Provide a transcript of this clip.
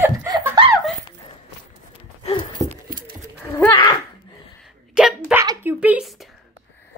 Get back, you beast!